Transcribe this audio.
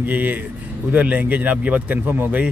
ये उधर लेंगे। जनाब ये बात कंफर्म हो गई।